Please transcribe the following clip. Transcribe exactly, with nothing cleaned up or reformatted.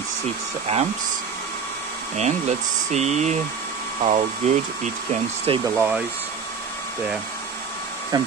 six amps, and let's see how good it can stabilize the